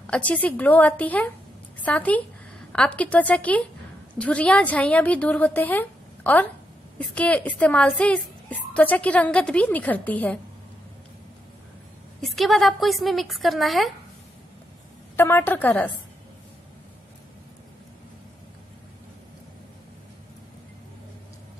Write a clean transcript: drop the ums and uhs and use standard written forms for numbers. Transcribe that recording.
अच्छी सी ग्लो आती है। साथ ही आपकी त्वचा की झुर्रियां झाइयां भी दूर होते हैं और इसके इस्तेमाल से इस त्वचा की रंगत भी निखरती है। इसके बाद आपको इसमें मिक्स करना है टमाटर का रस।